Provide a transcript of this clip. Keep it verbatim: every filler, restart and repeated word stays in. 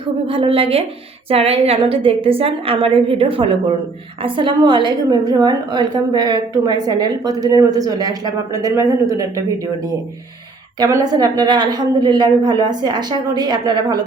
খুবই ভালো লাগে। যারা এই রান্নাটি দেখতে চান, আমার এই ভিডিও ফলো করুন। আসসালামু আলাইকুম everyone, welcome back to my channel. প্রতিদিনের মতো চলে আসলাম আপনাদের মাঝে নতুন একটা ভিডিও নিয়ে। কেমন আছেন আপনারা? আলহামদুলিল্লাহ, আমি ভালো আছি। আশা করি আপনারা ভালো।